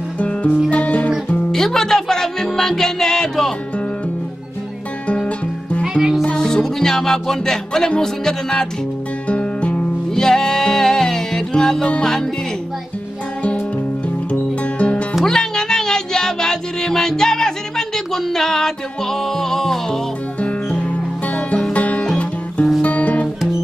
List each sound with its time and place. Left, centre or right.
0.2 s music: left
1.5 s music: centre
5.0 s music: left
5.9 s music: centre
6.3 s music: centre
8.0 s speech: centre
9.3 s music: left
10.1 s music: centre
14.8 s music: left
15.2 s music: centre
20.3 s music: left